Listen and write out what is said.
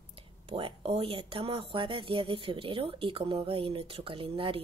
Pues hoy estamos a jueves 10 de febrero y como veis en nuestro calendario.